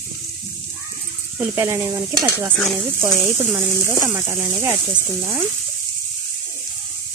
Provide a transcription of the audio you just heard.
ఉల్లిపాయలు అనేవి మనకి పచ్చివాసన అనేవి పోయాయి. ఇప్పుడు మనం ఇందులో టమాటాలు అనేవి యాడ్ చేసుకుందాం.